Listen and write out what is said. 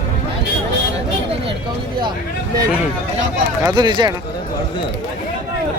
ಅದು ನಿಜ ಅಣ್ಣ.